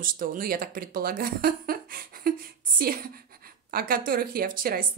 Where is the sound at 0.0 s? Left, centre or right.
Right.